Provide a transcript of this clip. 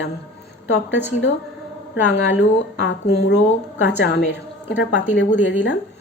টকটা ছিল রাঙালু, কুমড়ো, কাঁচা আমের। এটা পাতিলেবু দিয়ে দিলাম।